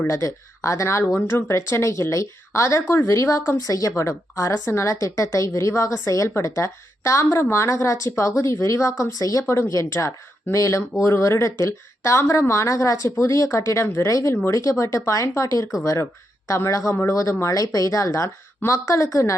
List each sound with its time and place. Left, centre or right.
0.1 s speech: left
9.1 s speech: left
13.1 s speech: left